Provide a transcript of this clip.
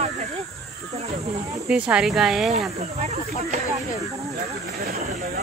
इतनी सारी गायें हैं यहाँ पे।